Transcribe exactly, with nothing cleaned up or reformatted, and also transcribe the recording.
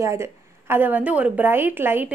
அதை வந்து ஒரு பிரைட் லைட்.